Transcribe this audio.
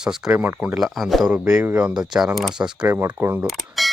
Subscribe ಮಾಡ್ಕೊಂಡಿಲ್ಲ ಅಂಥವ್ರು ಬೇಗ ಒಂದು ಚಾನಲ್ನ ಸಬ್ಸ್ಕ್ರೈಬ್ ಮಾಡಿಕೊಂಡು.